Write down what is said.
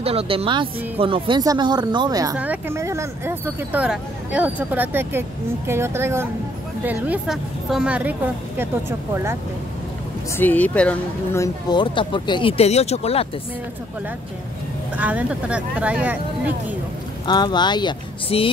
De los demás, sí. Con ofensa mejor no, vea. ¿Sabes qué me dijo esa suscriptora? Esos chocolates que yo traigo de Luisa son más ricos que tu chocolate. Sí, pero no importa porque... ¿Y te dio chocolates? Me dio chocolate. Adentro traía líquido. Ah, vaya. Sí.